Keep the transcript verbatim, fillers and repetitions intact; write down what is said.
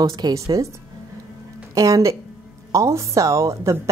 Most cases. And also the